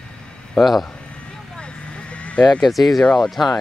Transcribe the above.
Well, yeah, it gets easier all the time.